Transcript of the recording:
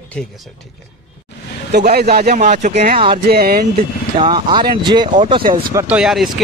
ठीक है सर, ठीक है। तो गाइज आज हम आ चुके हैं R&J auto sales पर। तो यार इसके